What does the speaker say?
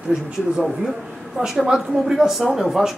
Transmitidas ao vivo. Eu acho que é mais do que uma obrigação, né? O Vasco